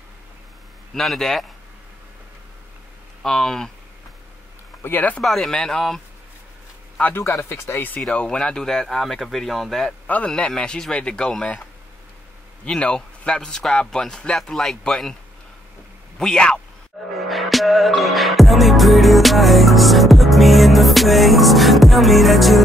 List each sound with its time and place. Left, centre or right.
0.9 s speech: centre
3.2 s speech: centre
4.8 s speech: left
5.2 s speech: centre
7.2 s speech: left
8.1 s speech: centre
10.0 s speech: centre
12.6 s speech: centre
16.2 s speech: centre
17.3 s music: centre